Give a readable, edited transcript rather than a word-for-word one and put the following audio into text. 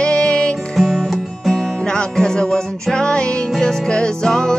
Not 'cause I wasn't trying, just 'cause all